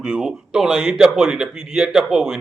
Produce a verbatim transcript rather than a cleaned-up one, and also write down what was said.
တွေကိုတော်လှန်ရေးတပ်ဖွဲ့တွေနဲ့ P D F တပ်ဖွဲ့ဝင်